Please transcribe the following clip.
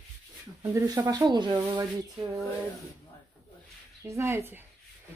Андрюша пошел уже выводить. Не знаете?